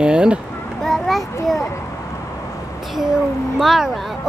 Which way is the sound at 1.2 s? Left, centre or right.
Left.